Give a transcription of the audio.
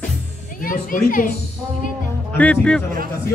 De los coritos alusivos a la ocasión.